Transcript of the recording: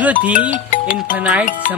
थी इन्फिनाइट।